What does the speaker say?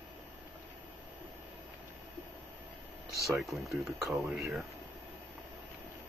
Cycling through the colors here.